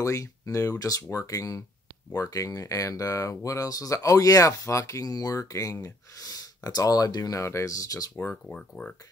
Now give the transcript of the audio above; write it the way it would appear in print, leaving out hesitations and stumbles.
New, just working, working, and what else was that? Oh yeah, fucking working. That's all I do nowadays is just work, work, work.